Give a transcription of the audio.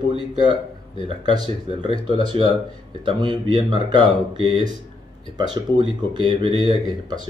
Pública de las calles del resto de la ciudad está muy bien marcado qué es espacio público, qué es vereda, qué es espacio.